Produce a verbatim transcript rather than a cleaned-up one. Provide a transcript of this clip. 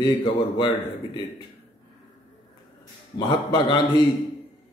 Make our world habitat. Mahatma Gandhi.